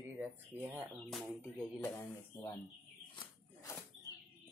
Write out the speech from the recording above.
Wraps किया है, अब हम 90 kg लगाएंगे इसके बाद।